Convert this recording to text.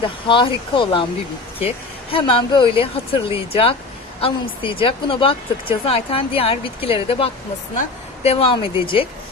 Harika olan bir bitki. Hemen böyle hatırlayacak, anımsayacak. Buna baktıkça zaten diğer bitkilere de bakmasına devam edecek.